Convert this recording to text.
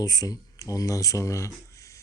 Olsun. Ondan sonra.